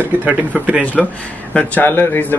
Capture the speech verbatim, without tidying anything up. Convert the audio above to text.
Thirteen fifty range లో చాలా reasonable.